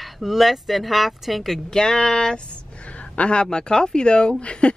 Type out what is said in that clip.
Less than half tank of gas. I have my coffee though.